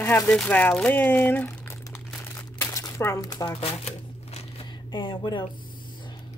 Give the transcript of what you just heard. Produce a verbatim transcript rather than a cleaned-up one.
I have this violin from Side Crafters. And what else?